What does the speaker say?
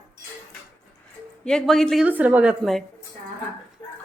एक बघितलं की दुसरं बघत नाही.